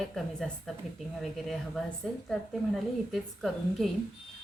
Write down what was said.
कमी जास्त फिटिंग वगैरे हवं असेल तर ते म्हणाले इथेच करून घेईन.